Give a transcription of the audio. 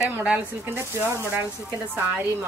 Modal സിൽക്കിന്റെ, pure modal സിൽക്കിന്റെ sari.